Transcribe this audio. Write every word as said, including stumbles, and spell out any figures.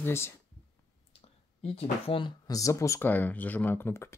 Здесь. И телефон запускаю. Зажимаю кнопку.